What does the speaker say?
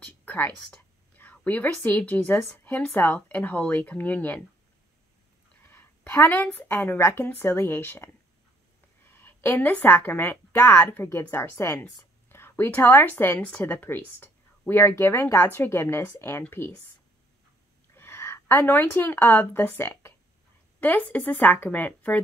Christ. We receive Jesus himself in Holy Communion. Penance and reconciliation. In this sacrament, God forgives our sins. We tell our sins to the priest. We are given God's forgiveness and peace. Anointing of the sick. This is the sacrament for